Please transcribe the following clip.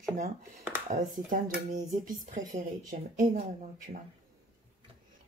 Cumin, c'est un de mes épices préférées. J'aime énormément le cumin.